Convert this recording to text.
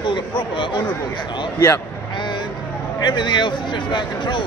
All the proper honourable stuff. Yep. And everything else is just about control.